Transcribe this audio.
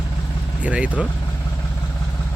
ಈ ರೈತರು.